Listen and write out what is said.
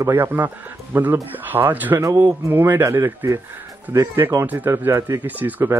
भाई अपना मतलब हाथ जो है ना वो मुंह में डाले रखती है। तो देखते हैं कौन सी तरफ जाती है, किस चीज़ को पहले।